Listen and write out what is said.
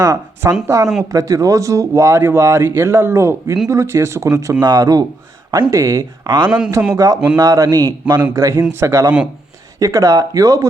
సంతానము ప్రతిరోజు వారి వారి ఇళ్లల్లో విందులు చేసుకొనుచున్నారు. అంటే ఆనందముగా ఉన్నారని మనం గ్రహించగలము. ఇక్కడ యోబు.